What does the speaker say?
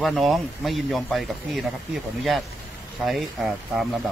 ว่าน้องไม่ยินยอมไปกับพี่นะครับพี่ขออนุญาตใช้ตามลำดับ